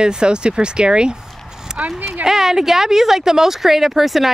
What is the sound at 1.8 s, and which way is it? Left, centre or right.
Speech, right.